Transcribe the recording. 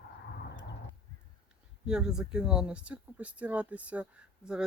Я вже закинула на стірку постиратися. Зараз.